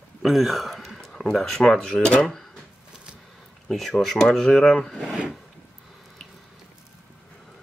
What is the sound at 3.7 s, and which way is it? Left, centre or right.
Speech, centre.